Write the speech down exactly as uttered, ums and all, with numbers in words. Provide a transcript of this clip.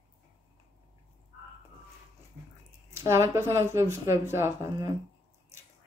Salamat po sa nag-subscribe sa akin.